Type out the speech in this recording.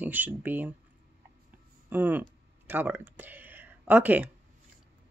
Should be covered. Okay.